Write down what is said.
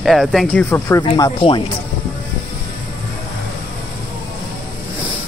Yeah, thank you for proving my point.